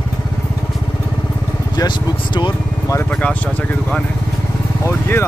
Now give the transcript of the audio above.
यश book store हमारे प्रकाश चाचा की दुकान है। और ये